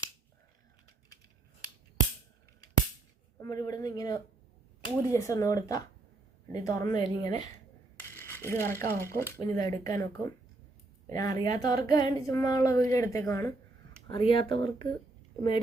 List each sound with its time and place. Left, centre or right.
3.4 s speech: centre
7.9 s a sound: centre
9.0 s speech: centre